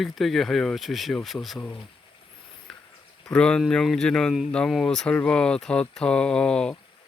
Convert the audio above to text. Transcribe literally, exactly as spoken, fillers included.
되게 하여 주시옵소서. 불안명진은 나무 살바다타아.